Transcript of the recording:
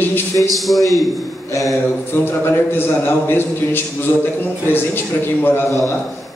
A gente fez foi um trabalho artesanal mesmo, que a gente usou até como um presente para quem morava lá.